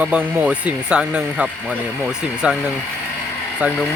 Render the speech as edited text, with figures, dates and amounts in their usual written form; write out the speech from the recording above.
มาเบิ่งโหมสิ่งสร้างหนึ่งครับวันนี้โหมสิ่งสร้างหนึ่ง สร้างหนึ่ง